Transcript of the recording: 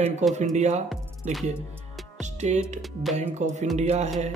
Bank of India, देखिए state bank of India है।